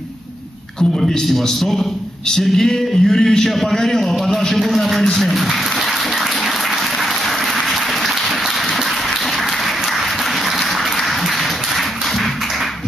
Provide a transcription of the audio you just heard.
Клуба песни «Восток» Сергея Юрьевича Погорелова. Под ваши бурные аплодисменты.